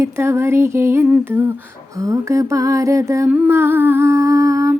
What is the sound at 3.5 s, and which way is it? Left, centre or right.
Humming, right.